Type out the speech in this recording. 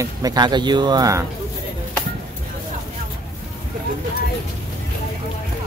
แม่ค้าก็ยั่ว